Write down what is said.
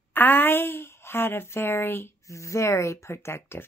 I had a very, very productive